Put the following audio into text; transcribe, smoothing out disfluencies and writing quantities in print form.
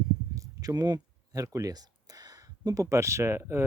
Чому Геркулес? Ну, по-перше,